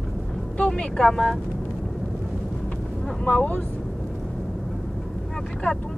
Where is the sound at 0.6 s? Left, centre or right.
Centre.